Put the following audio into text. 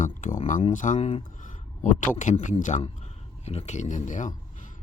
학교, 망상 오토 캠핑장 이렇게 있는데요.